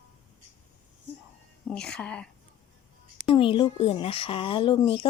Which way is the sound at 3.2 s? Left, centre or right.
Centre.